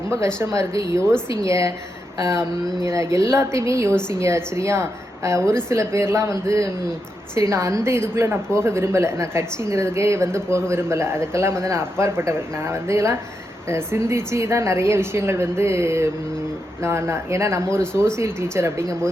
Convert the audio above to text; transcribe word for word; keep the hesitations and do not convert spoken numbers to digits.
ரொம்ப கஷ்டமாக இருக்குது. யோசிங்க, எல்லாத்தையுமே யோசிங்க, சரியா? ஒரு சில பேர்லாம் வந்து சரி, நான் அந்த இதுக்குள்ளே நான் போக விரும்பலை, நான் கட்சிங்கிறதுக்கே வந்து போக விரும்பலை, அதுக்கெல்லாம் வந்து நான் அப்பாற்பட்டவள். நான் வந்து எல்லாம் சிந்திச்சு தான் நிறைய விஷயங்கள் வந்து நான் நான் ஏன்னா நம்ம ஒரு சோசியல் டீச்சர் அப்படிங்கும்போது.